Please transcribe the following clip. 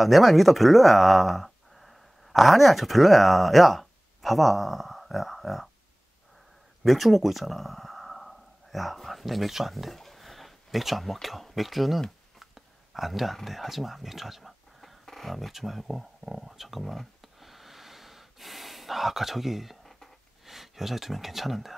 내 말 믿어. 별로야. 아니야, 저 별로야. 야, 봐봐. 야, 야. 맥주 먹고 있잖아. 야, 안 돼. 맥주 안 돼. 맥주 안 먹혀. 맥주는 안 돼, 안 돼. 하지 마. 맥주 하지 마. 아, 맥주 말고, 잠깐만. 아, 아까 저기 여자 두 명 괜찮은데.